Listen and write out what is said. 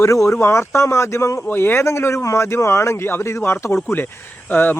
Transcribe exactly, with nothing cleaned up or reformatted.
ഒരു ഒരു വാർത്താ മാധ്യമം, ഏതെങ്കിലും ഒരു മാധ്യമമാണെങ്കിൽ അവരിത് വാർത്ത കൊടുക്കൂലേ?